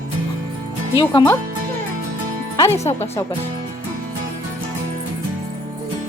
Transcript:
येऊ का मग? अरे, सावकाश सावकाश.